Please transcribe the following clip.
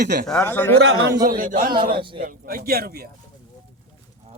પૂરા 500. 11 રૂપિયા.